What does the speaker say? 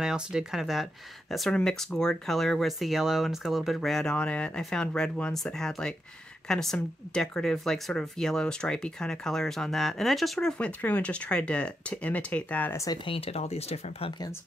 I also did kind of that sort of mixed gourd color where it's the yellow and it's got a little bit of red on it. I found red ones that had like kind of some decorative, like sort of yellow stripy kind of colors on that. And I just sort of went through and just tried to imitate that as I painted all these different pumpkins.